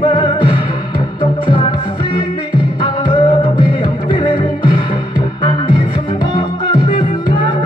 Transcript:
Don't try to save me, I love the way I'm feeling. I need some more of this love.